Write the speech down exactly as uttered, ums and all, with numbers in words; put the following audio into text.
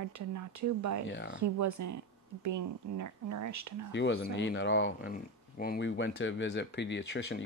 To not to, but Yeah. he wasn't being nour- nourished enough. He wasn't So. eating at all. And when we went to visit pediatrician,